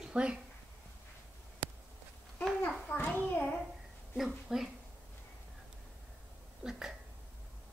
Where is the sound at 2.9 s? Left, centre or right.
Left.